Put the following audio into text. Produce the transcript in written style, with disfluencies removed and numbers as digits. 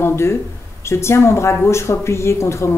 En deux, je tiens mon bras gauche replié contre mon